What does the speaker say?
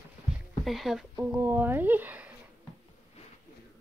I have Roy.